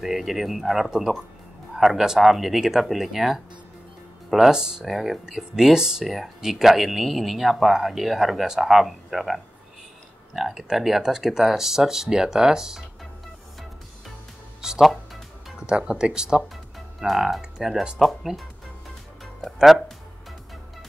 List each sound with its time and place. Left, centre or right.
0.0 s speech: centre
14.6 s music: centre
15.6 s speech: centre
17.0 s speech: centre
19.4 s speech: centre